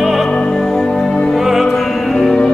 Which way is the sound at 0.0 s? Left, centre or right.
Centre.